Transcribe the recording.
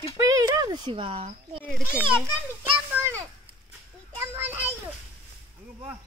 ഇപ്പഴേ ഇടാതെ ശിവ, എടുക്കല്ലേ.